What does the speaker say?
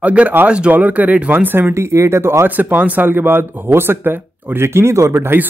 अगर आज डॉलर का रेट 178 है तो आज से 5 साल के बाद हो सकता है और यकीनी तौर पर 250।